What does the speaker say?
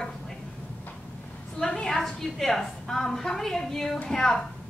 Quickly. So let me ask you this. How many of you have